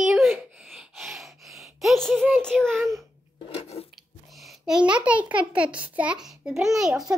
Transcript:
Tak się zmęczyłam. No i na tej karteczce wybranej osoby.